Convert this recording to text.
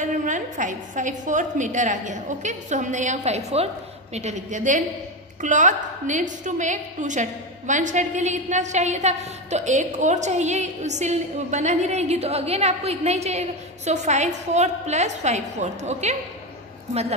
1 5, 5/4 meter आ गया। Okay, सो हमने यहाँ 5/4 मीटर लिख दिया। Then cloth needs to make two shirt, one shirt के लिए इतना चाहिए था तो एक और चाहिए, सिल बनानी रहेगी तो अगेन आपको इतना ही चाहिएगा। सो 5/4 प्लस 5/4, ओके, मतलब।